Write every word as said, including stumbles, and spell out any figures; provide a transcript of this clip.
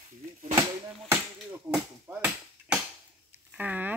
Sí, por eso ahí nos hemos dividido con mi compadre. Ah,